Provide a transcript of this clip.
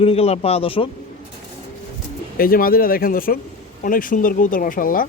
Colour পা দর্শক। এই যে মাদিরা দেখেন দর্শক, অনেক সুন্দর কবুতর মাশাআল্লাহ।